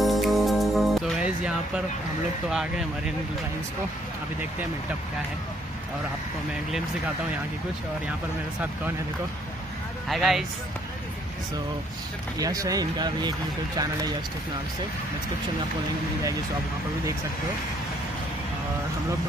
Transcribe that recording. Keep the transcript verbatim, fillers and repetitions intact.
तो गाइस यहाँ पर हम लोग तो आ गए मरीन लाइन्स को। अभी देखते हैं मीटअप क्या है और आपको मैं ग्लिम्स दिखाता हूँ यहाँ की कुछ। और यहाँ पर मेरे साथ कौन है देखो। Hi guys. सो यश है, इनका भी एक यूट्यूब चैनल है यश टेक नाम से, डिस्क्रिप्शन में आपको लिंक मिल जाएगी, सो आप वहाँ पर भी देख सकते हो। और हम लोग।